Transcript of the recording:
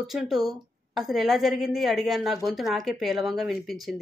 కూర్చుంటూ అసలు ఎలా జరిగింది అడిగాను. నా గొంతు నాకే పేలవంగా వినిపించింది.